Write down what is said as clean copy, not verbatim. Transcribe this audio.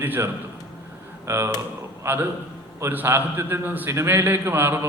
ചേർത്തു. അത് ഒരു സാഹിത്യത്തിൽ നിന്ന് സിനിമയിലേക്ക് മാറുമ്പോൾ.